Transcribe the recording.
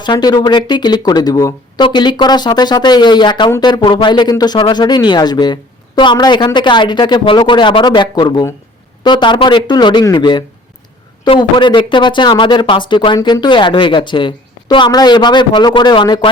অপশানটির উপরে একটি ক্লিক করে দিব। তো ক্লিক করার সাথে সাথে এই অ্যাকাউন্টের প্রোফাইলে কিন্তু সরাসরি নিয়ে আসবে। তো আমরা এখান থেকে আইডিটাকে ফলো করে আবারও ব্যাক করব। তো তারপর একটু লোডিং নেবে। তো উপরে দেখতে পাচ্ছেন আমাদের 5টি কয়েন কিন্তু অ্যাড হয়ে গেছে। তো আমরা এভাবে ফলো করে অনেক কয়েন।